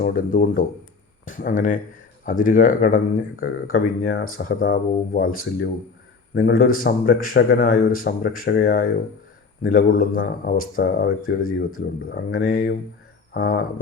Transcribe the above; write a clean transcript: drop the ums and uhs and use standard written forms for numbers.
എന്തുകൊണ്ടോ അങ്ങനെ അതിര് കവിഞ്ഞ സഹതാപവും വാത്സല്യവും നിങ്ങളുടെ ഒരു സംരക്ഷകനായോ ഒരു സംരക്ഷകയായോ നിലകൊള്ളുന്ന അവസ്ഥ ആ വ്യക്തിയുടെ ജീവിതത്തിലുണ്ട്. അങ്ങനെയും ആ.